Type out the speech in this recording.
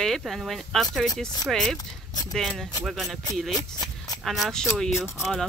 And when after it is scraped, then we're gonna peel it, and I'll show you all of.